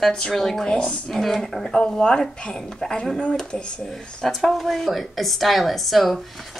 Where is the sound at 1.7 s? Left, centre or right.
Left.